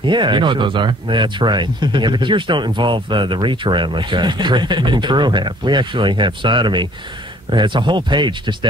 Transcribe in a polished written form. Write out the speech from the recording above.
Yeah. You know what those are. That's right. Yeah, but yours don't involve the reach around like Drew have. We actually have sodomy. It's a whole page just